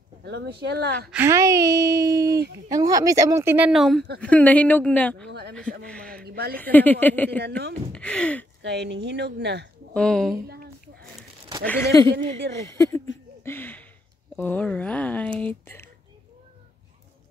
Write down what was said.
Hello, Michelle. Hi! Nanguha mi sa among tinanom. Nahinog na. Nanguha na mi sa among mga gibalik na namo among tinanom. Kay ning hinog na. Oh. Wala na mo dire. Alright.